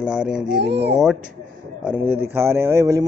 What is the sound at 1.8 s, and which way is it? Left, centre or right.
Speech, centre.